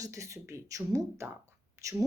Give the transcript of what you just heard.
Собі, чому так? Чому